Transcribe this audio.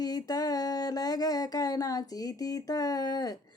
लग काय नाची तिथ.